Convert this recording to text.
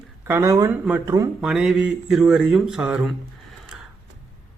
கணவன் மற்றும் மனைவி இருவரையும் சாரும்.